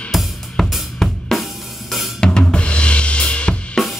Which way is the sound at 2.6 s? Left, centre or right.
Left.